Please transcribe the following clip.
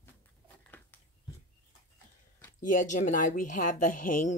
Yeah, Gemini, we have the Hangman.